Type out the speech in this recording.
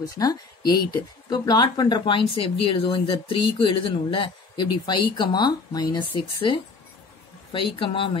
போச்சுன்னா 8. இப்போ பிளாட் பண்ற பாயிண்ட்ஸ் எப்படி எழுதுவோம்? இந்த 3க்கும் எழுதணும்ல, எப்படி? 5 comma -6, 5 comma.